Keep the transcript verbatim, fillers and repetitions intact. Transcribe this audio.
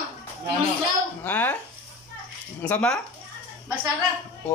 Kinilaw. Ha? Sama? Masarap.